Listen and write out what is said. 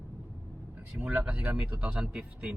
Nagsimula kasi kami 2015.